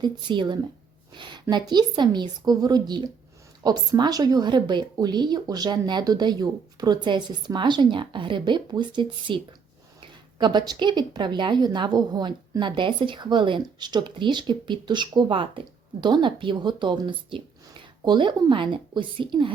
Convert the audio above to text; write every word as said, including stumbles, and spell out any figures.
Цілими. На тій самій сковороді обсмажую гриби, олії уже не додаю. В процесі смаження гриби пустять сік. Кабачки відправляю на вогонь на десять хвилин, щоб трішки підтушкувати до напівготовності. Коли у мене усі інгредієнти